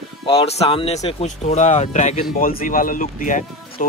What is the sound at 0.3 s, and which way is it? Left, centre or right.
Speech, centre.